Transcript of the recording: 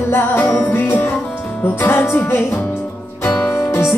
Love we had will turn to hate. Is